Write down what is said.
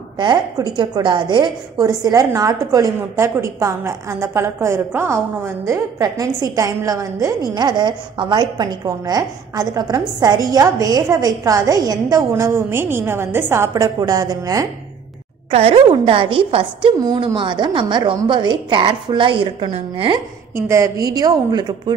முட்டை குடிக்கக்கூடாது. ஒரு சிலர் நாட்டுக்கோழி முட்டை குடிப்பாங்க, அந்த பழக்கம் இருக்கும். அவங்க வந்து ப்ரெக்னென்சி டைமில் வந்து நீங்கள் அதை அவாய்ட் பண்ணிக்கோங்க. அதுக்கப்புறம் சரியாக வேக வைக்காத எந்த உணவுமே நீங்கள் வந்து சாப்பிடக்கூடாதுங்க. கரு உண்டாகி ஃபஸ்ட்டு 3 மாதம் நம்ம ரொம்பவே கேர்ஃபுல்லாக இருக்கணுங்க. இந்த வீடியோ உங்களுக்கு